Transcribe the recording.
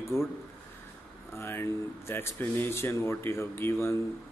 Good, and the explanation what you have given.